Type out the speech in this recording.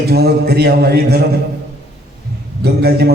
વ્રત કરી આવવા એ ધર્મ. ગંગાજીમાં.